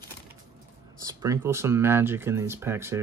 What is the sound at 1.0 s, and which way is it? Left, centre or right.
Speech, centre.